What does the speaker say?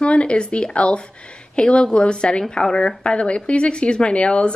One is the e.l.f. Halo Glow Setting Powder. By the way, please excuse my nails.